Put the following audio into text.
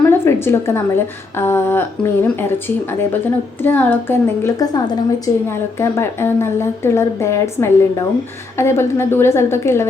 നമ്മുടെ ഫ്രിഡ്ജിലൊക്കെ നമ്മൾ മീനും ഇറച്ചിയും അതേപോലെ തന്നെ ഒത്തിരി നാളൊക്കെ എന്തെങ്കിലുമൊക്കെ സാധനം വെച്ച് കഴിഞ്ഞാലൊക്കെ നല്ലതായിട്ടുള്ളൊരു ബാഡ് സ്മെല്ലുണ്ടാവും. അതേപോലെ തന്നെ ദൂരെ സ്ഥലത്തൊക്കെ ഉള്ളവർ.